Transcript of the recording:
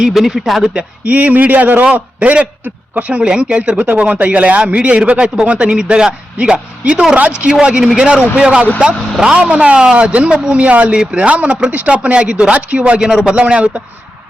ಈ ಬೆನಿಫಿಟ್ ಆಗುತ್ತೆ. ಈ ಮೀಡಿಯಾದವರು ಡೈರೆಕ್ಟ್ ಕ್ವಶನ್ಗಳು ಹೆಂಗ್ ಕೇಳ್ತಾರೆ ಗೊತ್ತಾ ಭಗವಂತ? ಈಗಲೇ ಮೀಡಿಯಾ ಇರ್ಬೇಕಾಯ್ತು ಭಗವಂತ ನೀನಿದ್ದಾಗ. ಈಗ ಇದು ರಾಜಕೀಯವಾಗಿ ನಿಮಗೇನಾದ್ರು ಉಪಯೋಗ ಆಗುತ್ತಾ? ರಾಮನ ಜನ್ಮಭೂಮಿಯಲ್ಲಿ ರಾಮನ ಪ್ರತಿಷ್ಠಾಪನೆ ಆಗಿದ್ದು ರಾಜಕೀಯವಾಗಿ ಏನಾದ್ರು ಬದಲಾವಣೆ ಆಗುತ್ತಾ?